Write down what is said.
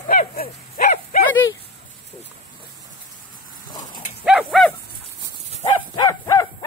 Madi.